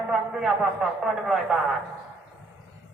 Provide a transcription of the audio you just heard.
ดวงเดียวพร้อมครอบครัว 100 บาท